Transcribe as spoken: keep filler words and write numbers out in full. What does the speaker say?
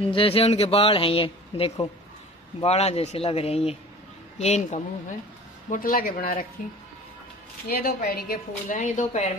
जैसे उनके बाल हैं ये देखो, बाड़ा जैसे लग रहे हैं ये। ये इनका मुंह है, बोटला के बना रखी। ये दो पैड़ी के फूल हैं, ये दो पैर।